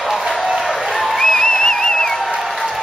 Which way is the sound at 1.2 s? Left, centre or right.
Centre.